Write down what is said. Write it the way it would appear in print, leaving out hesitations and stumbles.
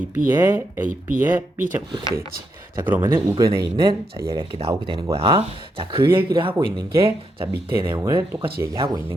B에 AB에 B제곱 이렇게 되겠지. 자, 그러면은 우변에 있는 자, 얘가 이렇게 나오게 되는 거야. 자, 그 얘기를 하고 있는 게 자, 밑에 내용을 똑같이 얘기하고 있는.